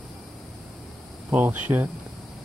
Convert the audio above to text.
Bullshit.